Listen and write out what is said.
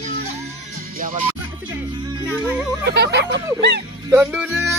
ઠંડુ છે.